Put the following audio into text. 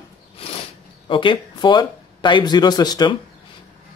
Okay, for type 0 system.